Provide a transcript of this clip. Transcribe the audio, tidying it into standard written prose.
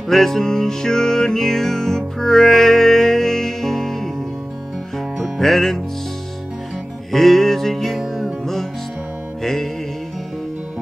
Listen, shouldn't you pray? What penance is it you must pay?